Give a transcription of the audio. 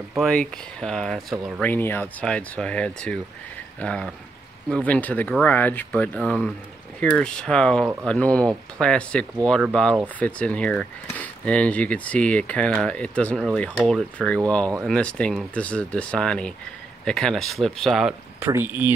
Bike. It's a little rainy outside, so I had to move into the garage, but here's how a normal plastic water bottle fits in here. And as you can see, it doesn't really hold it very well. And this thing, this is a Dasani, it kind of slips out pretty